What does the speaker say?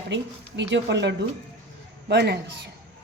આપણે બીજો પણ લડ્ડુ બનાવીશું.